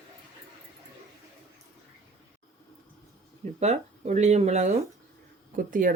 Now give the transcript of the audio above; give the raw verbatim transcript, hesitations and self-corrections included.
இப்போ உள்ளியும் மிளகும் குத்தி.